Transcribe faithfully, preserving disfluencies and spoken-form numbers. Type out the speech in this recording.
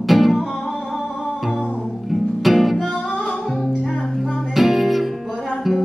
Long, long time coming, but I know.